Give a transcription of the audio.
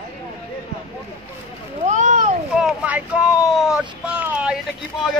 ও মাই god ভাই, এটা কি পাওয়া গেল?